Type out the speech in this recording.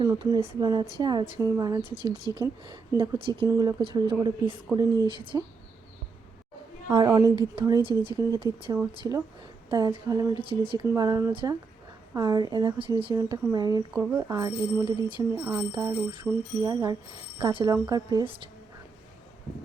নতুন রেসিপি বানাচ্ছি, আর আজকে আমি বানাচ্ছি চিলি চিকেন। দেখো চিকেনগুলোকে ছোটো ছোটো করে পিস করে নিয়ে এসেছে। আর অনেক দিন ধরেই চিলি চিকেন খেতে ইচ্ছে করছিলো, তাই আজকে ভাবলাম একটু চিলি চিকেন বানানো যাক। আর দেখো চিলি চিকেনটা খুব ম্যারিনেট করবো। আর এর মধ্যে দিয়েছি আমি আদা, রসুন, পেঁয়াজ আর কাঁচা লঙ্কার পেস্ট।